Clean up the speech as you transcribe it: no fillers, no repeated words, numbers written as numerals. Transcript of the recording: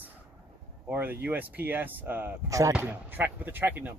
Or the USPS tracking. Track with the tracking number.